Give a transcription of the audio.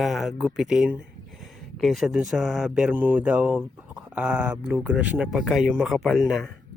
Gupitin kaysa dun sa Bermuda o bluegrass na pagka yung makapal na.